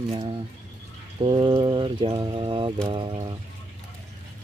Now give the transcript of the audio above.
Terjaga.